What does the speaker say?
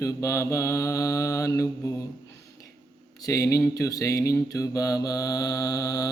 బాబా నువ్వు, శయనించు శయనించు బాబా.